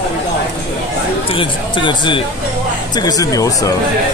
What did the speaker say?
这个是牛舌。